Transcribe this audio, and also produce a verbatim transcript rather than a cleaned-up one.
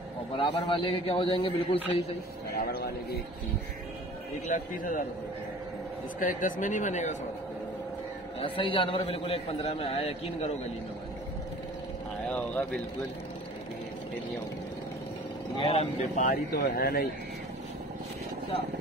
और बराबर वाले के क्या हो जाएंगे? बिल्कुल सही सही। बराबर वाले के एक तीस। एक लाख तीस हजार रुपये। इसका एक दस में नहीं बनेगा सौ। ऐसा ही जानवर बिल्कुल एक पंद्रह में आया, यकीन करो गली में भाई। आया होगा बिल्कुल, लेकिन इसके लिए होंगे यार, हम व्यापारी तो है नहीं। अच्छा।